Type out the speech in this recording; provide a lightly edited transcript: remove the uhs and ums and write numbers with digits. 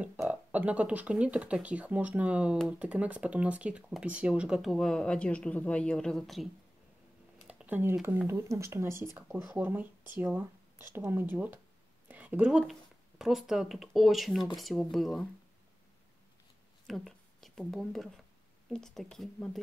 Одна катушка ниток таких, можно в TK Maxx потом на скидку купить себе уже готовую одежду за 2 евро, за 3. Тут они рекомендуют нам, что носить, какой формой тела, что вам идет. Я говорю, вот просто тут очень много всего было. Вот типа бомберов. Видите, такие модели.